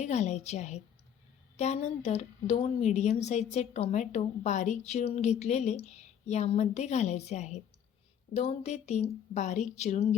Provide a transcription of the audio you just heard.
घालायचे आहेत. त्यानंतर 2 मीडियम साईजचे टोमॅटो बारीक चिरून घेतलेले यामध्ये घालायचे आहेत. 2 ते 3 बारीक चिरून.